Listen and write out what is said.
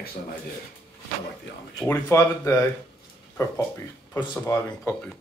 Excellent idea. I like the Amish. 45 a day per puppy, per surviving puppy.